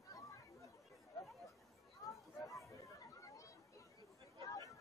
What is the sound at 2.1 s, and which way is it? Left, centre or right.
Chatter, left.